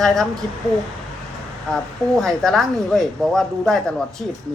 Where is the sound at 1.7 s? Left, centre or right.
Centre.